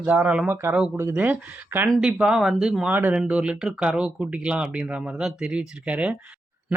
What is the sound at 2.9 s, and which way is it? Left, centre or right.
Speech, right.